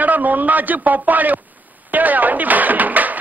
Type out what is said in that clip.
நொண்ணாச்சு பப்பாளி வண்டி.